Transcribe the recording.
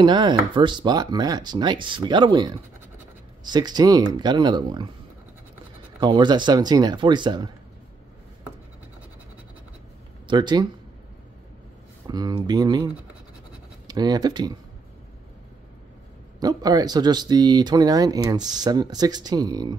9, first spot match. Nice. We got a win. 16, got another one. Come on, where's that 17 at? 47. 13. Being mean. And 15. Nope. All right, so just the 29 and 16.